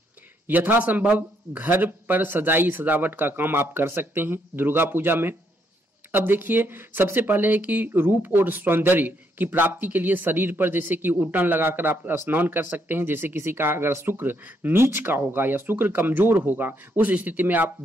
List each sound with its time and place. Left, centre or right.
0.5 s speech: right